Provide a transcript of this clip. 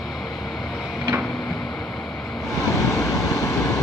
(no speech)